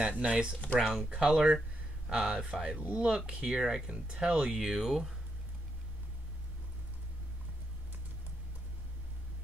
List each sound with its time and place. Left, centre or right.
0.2 s speech: right
0.7 s speech: centre
3.9 s speech: right